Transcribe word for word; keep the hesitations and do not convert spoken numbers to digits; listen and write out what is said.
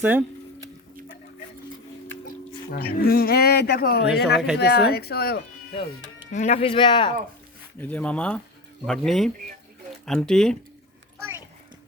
এই দেখো, এই যে সবাই নাফিস ভাইয়া, খাইতেছে। দেখছো নাফিস ভাইয়া। এই যে মামা, ভাগ্নি, আন্টি।